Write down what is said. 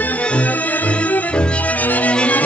(no speech)